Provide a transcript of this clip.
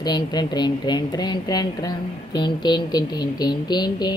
Train train train train train train train train train train train train train.